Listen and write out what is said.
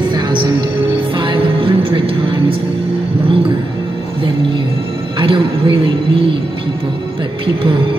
1,500 times longer than you. I don't really need people, but people.